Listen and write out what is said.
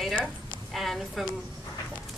And from